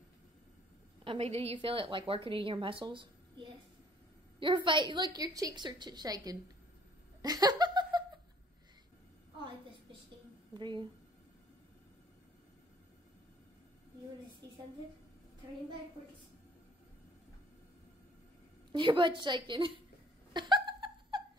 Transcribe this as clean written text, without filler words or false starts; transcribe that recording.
I mean, do you feel it like working in your muscles? Yes. Your face, look, your cheeks are shaking. I like this machine. Do you? You want to see something? Turning backwards. Your butt's shaking.